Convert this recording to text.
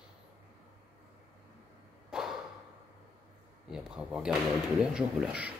Et après avoir gardé un peu l'air, je relâche.